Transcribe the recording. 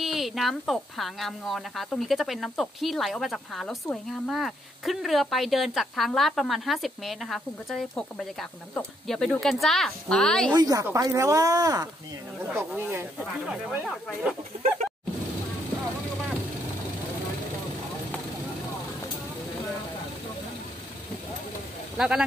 น้ำตกผางามงอนนะคะ ตรงนี้ก็จะเป็นน้ำตกที่ไหลออกมาจากผาแล้วสวยงามมาก ขึ้นเรือไปเดินจากทางลาดประมาณ 50 เมตรนะคะ คุณก็จะได้พบกับบรรยากาศของน้ำตก เดี๋ยวไปดูกันจ้า ไป โอ้ยอยากไปแล้วว่า น้ำตกนี่ไง เรากำลัง